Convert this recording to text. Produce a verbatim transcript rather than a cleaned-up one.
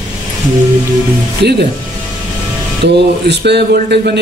L E D, ठीक है। तो इस पे वोल्टेज बनेगी।